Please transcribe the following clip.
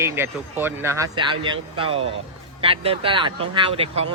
เดี๋ยวทุกคนนะฮะจะเอายังต่อ การเดินตลาดของเฮาได้ของ